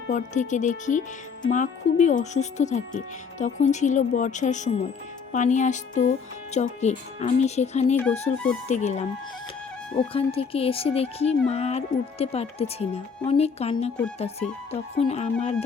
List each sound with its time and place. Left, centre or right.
0.1 s speech: left
10.1 s speech: left